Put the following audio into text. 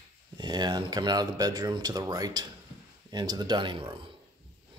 And coming out of the bedroom to the right into the dining room.